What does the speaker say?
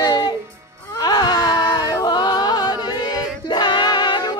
I want it that